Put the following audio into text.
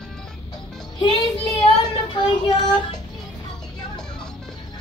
Here's Leona for you.